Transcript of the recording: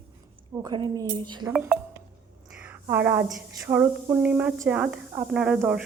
ওখানে নিয়ে গেছিলাম। আর আজ শরৎ পূর্ণিমার চাঁদ আপনারা দর্শন।